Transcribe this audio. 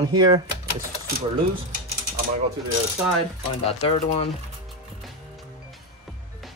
Here, it's super loose. I'm gonna go to the other side, find that third one.